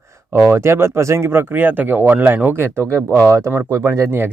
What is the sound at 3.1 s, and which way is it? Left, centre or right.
Speech, right.